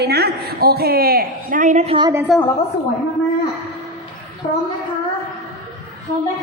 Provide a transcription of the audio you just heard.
นะ โอเค ได้นะคะแดนเซอร์ของเราก็สวยมากๆ พร้อมนะคะ พร้อมนะคะ